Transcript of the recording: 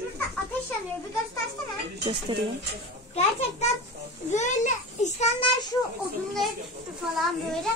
Burada ateş yanıyor. Bir göstersene. Göstereyim. Gerçekten böyle İskender şu odunları tuttu falan böyle.